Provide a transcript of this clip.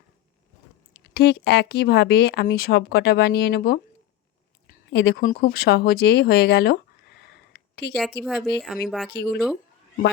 ঠিক একইভাবে আমি সব কটা বানিয়ে নেব। এই দেখুন, খুব সহজেই হয়ে গেল। ঠিক একইভাবে আমি বাকিগুলো।